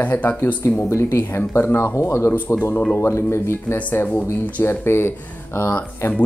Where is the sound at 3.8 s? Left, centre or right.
Left.